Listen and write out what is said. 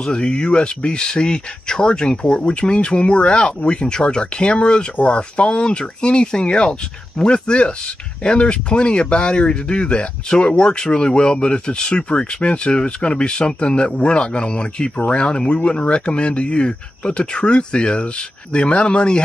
Is a USB-C charging port, which means when we're out, we can charge our cameras or our phones or anything else with this. And there's plenty of battery to do that. So it works really well, but if it's super expensive, it's going to be something that we're not going to want to keep around and we wouldn't recommend to you. But the truth is, the amount of money you